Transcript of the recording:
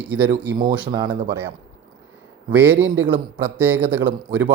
ഇതൊരു ഇമോഷനാണെന്ന് പറയാം. വേരിയൻറ്റുകളും പ്രത്യേകതകളും ഒരുപാട്.